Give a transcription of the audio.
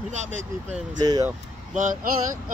Not make me famous. Yeah. But all right.